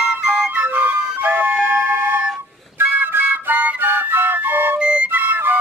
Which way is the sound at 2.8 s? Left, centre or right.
Right.